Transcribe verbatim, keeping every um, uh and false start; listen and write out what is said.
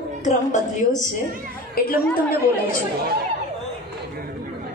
ક્રમ બદલ્યો છે એટલે હું તમને બોલાવું છું.